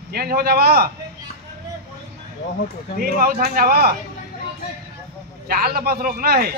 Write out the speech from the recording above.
Change हो जावा। तीर में झन जावा। चाल ला बस रोकना है।